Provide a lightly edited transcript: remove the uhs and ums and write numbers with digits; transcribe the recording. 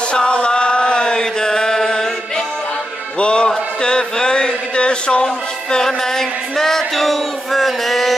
Zal luiden, wordt de vreugde soms vermengd met droevenis.